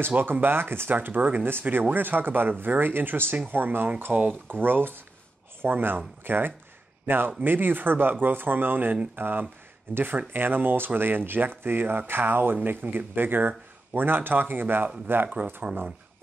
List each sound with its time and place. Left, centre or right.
0.2 s speech: right
0.9 s speech: right
4.1 s speech: right
4.6 s speech: right